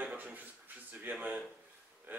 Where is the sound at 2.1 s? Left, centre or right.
Right.